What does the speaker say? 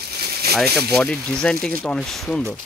আর এটা বডির ডিজাইনটা কিন্তু অনেক সুন্দর।